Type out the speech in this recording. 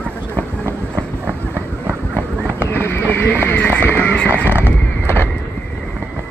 Como.